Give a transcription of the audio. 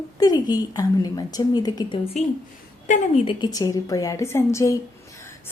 తిరిగి ఆమెని మంచం మీదకి తోసి తన మీదకి చేరిపోయాడు సంజయ్.